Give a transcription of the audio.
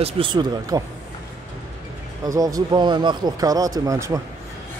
Jetzt bist du dran, komm. Pass auf, Superman macht auch Karate manchmal.